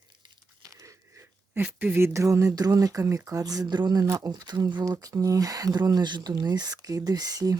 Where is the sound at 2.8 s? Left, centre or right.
Right.